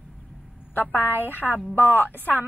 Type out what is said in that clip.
ต่อไปค่ะเบาะสา